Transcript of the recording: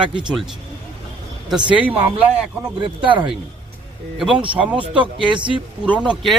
কি চলছে, তা সেই মামলায় এখনো গ্রেপ্তার হয়নি এবং সমস্ত কেসই পুরনো কেস।